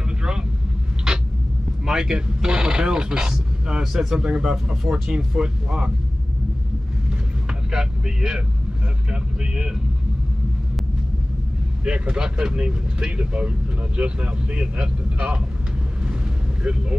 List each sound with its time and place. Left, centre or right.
1.9 s speech: centre
4.2 s speech: centre
7.7 s speech: centre
9.1 s vehicle: centre
11.8 s speech: centre